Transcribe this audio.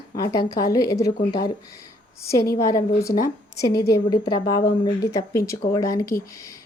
ఆటంకాలు ఎదుర్కొంటారు. శనివారం రోజున శనిదేవుడి ప్రభావం నుండి తప్పించుకోవడానికి.